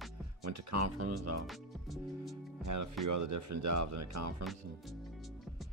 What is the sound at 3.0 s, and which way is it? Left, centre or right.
Speech, right.